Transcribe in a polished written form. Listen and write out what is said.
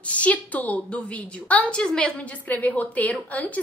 Título do vídeo. Antes mesmo de escrever roteiro, antes